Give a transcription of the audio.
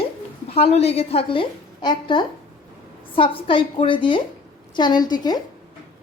ভালো লেগে থাকলে একটা সাবস্ক্রাইব করে দিয়ে চ্যানেলটিকে।